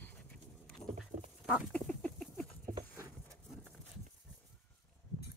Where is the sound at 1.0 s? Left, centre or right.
Centre.